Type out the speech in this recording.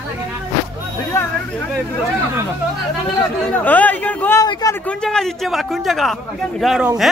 ও, এখান গো, এখান কোন জায়গা দিচ্ছে বা, কোন জায়গা? এটা রংপুর।